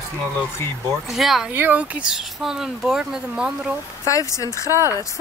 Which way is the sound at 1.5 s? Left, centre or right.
Right.